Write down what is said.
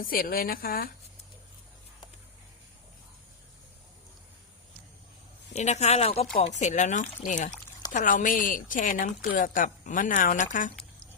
เสร็จเลยนะคะ นี่นะคะเราก็ปอกเสร็จแล้วเนาะนี่ค่ะถ้าเราไม่แช่น้ำเกลือกับมะนาวนะคะ